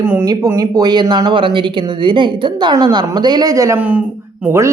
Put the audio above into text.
മുങ്ങിപ്പൊങ്ങിപ്പോയി എന്നാണ് പറഞ്ഞിരിക്കുന്നത്. ഇതെന്താണ് നർമ്മദയിലെ ജലം മുകളിൽ?